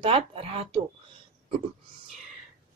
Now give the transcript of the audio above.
राहतो.